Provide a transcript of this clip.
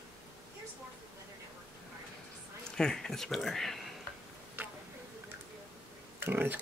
Here's more from Weather Network environmental scientist. There, that's better. Nice.